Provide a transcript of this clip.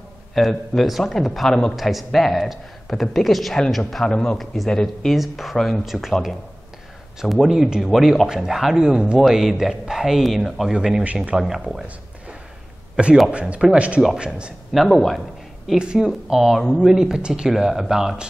It's not that the powder milk tastes bad, but the biggest challenge of powder milk is that it is prone to clogging. So what do you do? What are your options? How do you avoid that pain of your vending machine clogging up always? A few options, pretty much two options. Number one, if you are really particular about